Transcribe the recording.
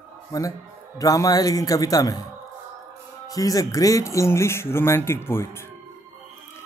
माने ड्रामा है लेकिन कविता में है। He is a great English romantic poet.